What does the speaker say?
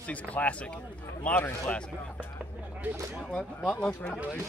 These classic, modern classic. A lot less regulation.